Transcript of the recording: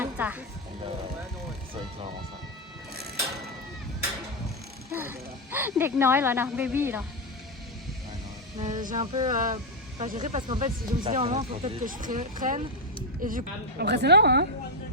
จ้ะ C'est clairement ça. เด็กน้อยเหรอนะ baby เหรอ Mais j'ai un peu pas géré parce qu'en fait, je me suis dit à un moment, il faut peut-être que je freine. Et du coup, Impressionnant, hein?